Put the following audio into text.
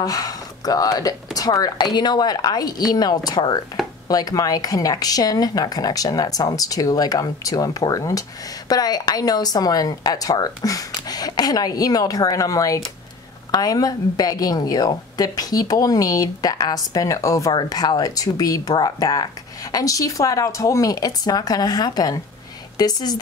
Oh, God. Tarte. You know what? I emailed Tarte, like my connection, not connection, that sounds too like I'm too important. But I know someone at Tarte. And I emailed her and I'm like, I'm begging you. The people need the Aspyn Ovard palette to be brought back. And she flat out told me it's not going to happen. This is